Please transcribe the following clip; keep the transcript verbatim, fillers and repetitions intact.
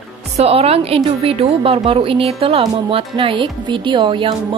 Seorang individu baru-baru ini telah memuat naik video yang